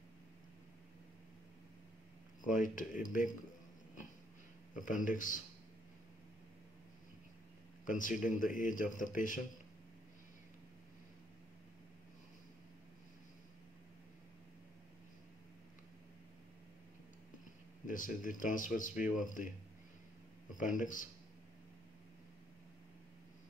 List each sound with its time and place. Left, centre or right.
2.4 s speech: left
4.7 s speech: left
7.8 s speech: left
17.8 s speech: left
20.5 s speech: left